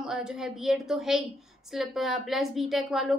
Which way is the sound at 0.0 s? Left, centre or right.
Centre.